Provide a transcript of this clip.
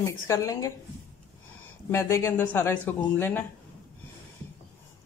Mix कर लेंगे। मैदे के अंदर सारा इसको गूंद लेना है।